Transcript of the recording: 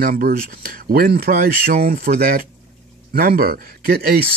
Numbers, win prize shown for that number. Get a